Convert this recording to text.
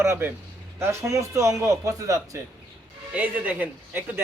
করাবে, তার সমস্ত অঙ্গ পচে যাচ্ছে। এই যে দেখেন, একটু।